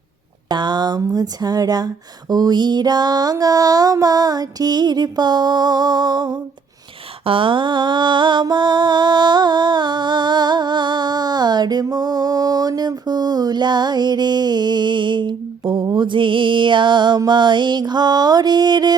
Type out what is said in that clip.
গ্রাম ছাড়া ওই রাঙা মাটির পথ আমার মন ভুলায় রে। ও যে আমায় ঘরের।